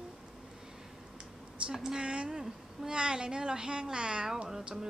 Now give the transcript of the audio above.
จากนั้นเมื่ออายไลเนอร์เราแห้งแล้วเราจะมา